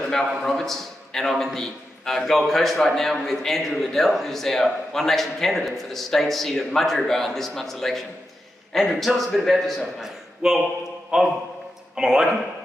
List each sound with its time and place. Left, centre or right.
0.4 s a man's voice: centre